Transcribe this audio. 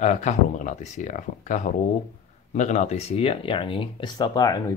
كهرومغناطيسية، عفوا كهرومغناطيسية، يعني استطاع أنه.